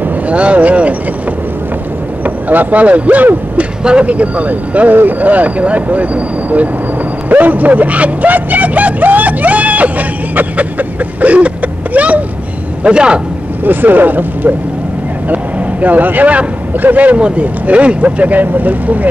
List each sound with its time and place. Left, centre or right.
0.0 s vehicle: right
2.2 s a man's voice: right
7.2 s vehicle: right
12.8 s speech: centre
13.7 s a man's voice: right